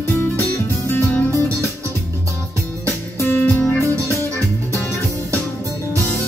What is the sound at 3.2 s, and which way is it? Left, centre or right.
Music, left.